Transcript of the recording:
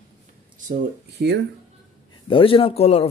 So here, the original color of